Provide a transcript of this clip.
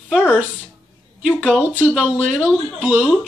First, you go to the little blue